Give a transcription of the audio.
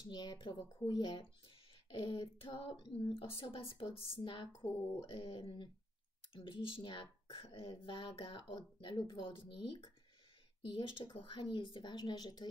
Prowokuje. To osoba spod znaku bliźniak, waga lub wodnik. I jeszcze, kochani, jest ważne, że to